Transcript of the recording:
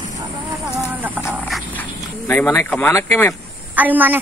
Nah, mana ke mana kemet? Ari maneh.